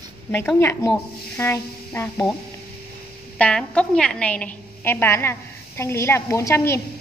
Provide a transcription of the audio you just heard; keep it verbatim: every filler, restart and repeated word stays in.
Mấy cốc nhạn? một, hai, ba, bốn, tám cốc nhạn này này, em bán là thanh lý là bốn trăm nghìn.